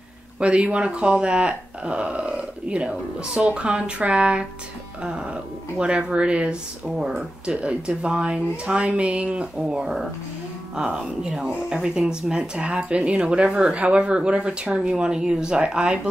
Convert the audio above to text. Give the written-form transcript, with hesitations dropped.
Whether you want to call that, you know, a soul contract, whatever it is, or divine timing, or, you know, everything's meant to happen, you know, whatever term you want to use. I